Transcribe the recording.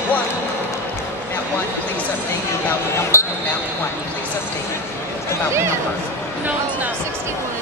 One. Mat 1, please update your bout number. Mat 1, please update the bout number. No, it's not. 61.